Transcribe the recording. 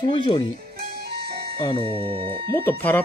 想以上に、もっとパラ。